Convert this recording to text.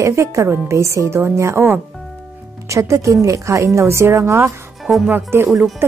Vek ka rawn beisei dawn nia aw. Tha takin lehkha in lo zir anga, homework te uluk.